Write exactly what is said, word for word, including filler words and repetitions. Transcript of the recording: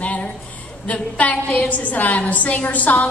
Matter. The fact is, is that I am a singer-songwriter.